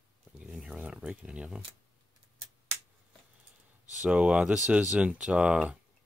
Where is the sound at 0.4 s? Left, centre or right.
Centre.